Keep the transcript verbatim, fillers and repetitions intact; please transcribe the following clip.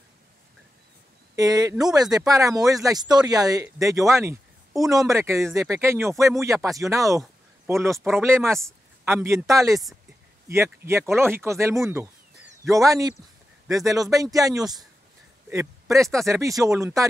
Eh, Nubes de Páramo es la historia de, de Giovanni, un hombre que desde pequeño fue muy apasionado por los problemas ambientales y, y ecológicos del mundo. Giovanni, desde los veinte años, eh, presta servicio voluntario.